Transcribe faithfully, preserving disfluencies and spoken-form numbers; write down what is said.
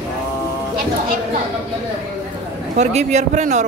Forgive your friend or